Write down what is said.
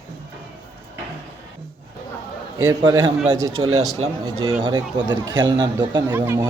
এরপরে আমরা যে চলে আসলাম এই যে হরেক পদের খেলনার দোকান এবং।